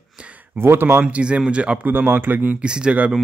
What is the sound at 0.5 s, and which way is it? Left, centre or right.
Speech, right.